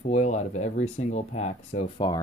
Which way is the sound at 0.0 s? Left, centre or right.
Left.